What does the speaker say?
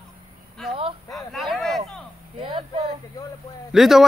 No. Tiempo. Listo.